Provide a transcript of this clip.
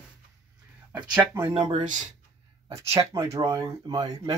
I've checked my numbers. I've checked my drawing, my